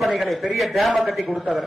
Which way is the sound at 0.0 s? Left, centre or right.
Centre.